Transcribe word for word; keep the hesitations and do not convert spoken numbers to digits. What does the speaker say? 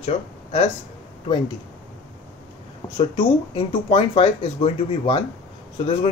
As twenty. So two into zero point five is going to be one. So this is going